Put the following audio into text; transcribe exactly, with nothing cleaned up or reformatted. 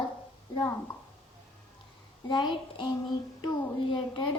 Wrong. Write any two related.